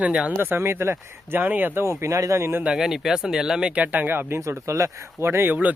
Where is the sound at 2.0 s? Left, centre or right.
Right.